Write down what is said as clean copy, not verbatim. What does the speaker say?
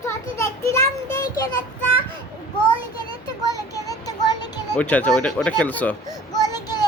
দেখছিলাম দেখে একটা গোল কেড়েছে, গোল কেড়েছে, গোল কেড়েছে। আচ্ছা, ওইটা খেলছো? গোল।